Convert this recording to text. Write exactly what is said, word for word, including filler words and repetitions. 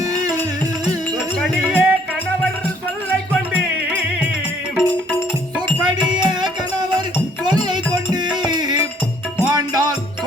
சொற்படியே கணவர் சொல்லை கொண்டு. சொற்படியே கணவர் சொல்லை கொண்டு வாழ்ந்தால்.